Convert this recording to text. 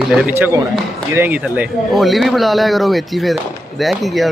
मेरे पीछे कौन है? गिरेंगी थल्ले। होली भी बुला लिया करो विच ही, फिर रह की गया।